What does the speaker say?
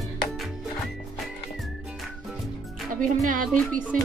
अभी हमने आधे ही पीसे।